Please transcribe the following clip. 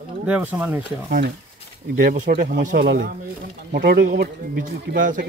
1.5 বছৰমান হৈছে। হয় নি? 1.5 বছৰতে সমস্যা ওলালেই। মটৰটো ক'ৰবাত কিবা চাগে।